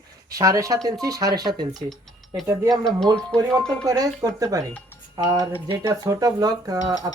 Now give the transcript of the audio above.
7.5 ইঞ্চি 7.5 ইঞ্চি। এটা দিয়ে আমরা মোল্ড পরিবর্তন করে করতে পারি। আর যেটা ছোট ব্লক।